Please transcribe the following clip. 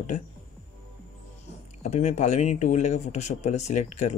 අපි මේ පළවෙනි ටූල් එක Photoshop වල සිලෙක්ට් කරලා.